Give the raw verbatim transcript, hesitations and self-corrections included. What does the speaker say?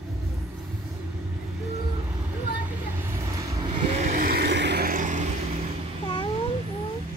Dua, tiga.